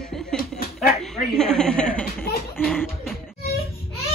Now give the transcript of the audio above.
Hey, what are you doing in there?